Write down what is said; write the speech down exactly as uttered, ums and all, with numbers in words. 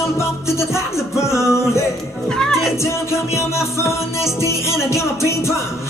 Jump up to the top of the brown. Ding dong, call me on my phone, nice day, and I got my ping pong.